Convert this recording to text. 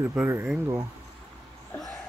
Get a better angle.